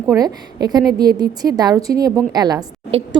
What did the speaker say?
করে এখানে দিয়ে দিচ্ছি দারুচিনি এবং এলাচ। একটু।